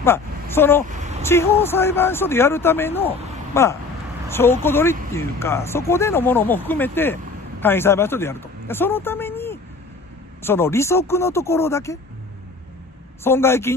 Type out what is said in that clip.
まあ、その地方裁判所でやるための、まあ、証拠取りっていうか、そこでのものも含めて簡易裁判所でやると。そのために、その利息のところだけ、損害金。